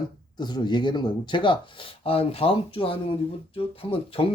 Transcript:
뜻으로 얘기하는 거예요. 제가 한 다음 주 아니면 이번 주 한번 정리.